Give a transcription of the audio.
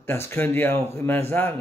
Das könnt ihr auch immer sagen.